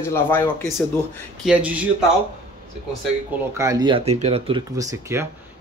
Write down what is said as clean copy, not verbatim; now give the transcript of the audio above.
De lavar e o aquecedor que é digital. Você consegue colocar ali a temperatura que você quer.